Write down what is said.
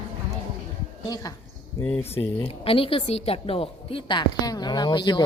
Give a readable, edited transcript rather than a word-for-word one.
มาให้ดูอีกนี่ค่ะ นี่สี อันนี้คือสีจากดอกที่ตากแห้งแล้วเราไปย้อม ที่แบบ